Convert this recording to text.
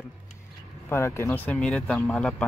Para que no se mire tan mal la pantalla.